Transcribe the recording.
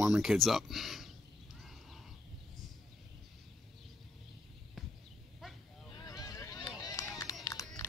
Warming kids up.